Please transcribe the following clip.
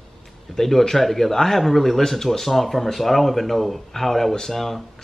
If they do a track together, I haven't really listened to a song from her, so I don't even know how that would sound.